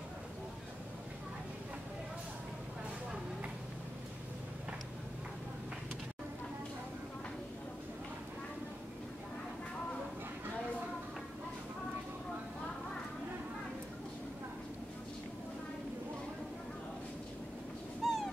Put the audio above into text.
(no speech)